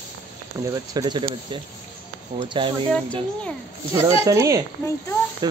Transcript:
देखो छोटे छोटे बच्चे, वो चाय में छोटे बच्चे नहीं है, छोटा बच्चा नहीं है? नहीं तो।